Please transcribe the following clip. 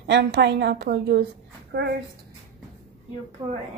And pineapple juice. First, you pour.